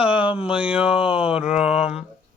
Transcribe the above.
Anlamıyorum.